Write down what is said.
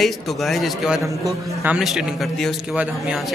तो गाइस इसके बाद हमको हमने स्टेटिंग कर दी है, उसके बाद हम यहाँ से।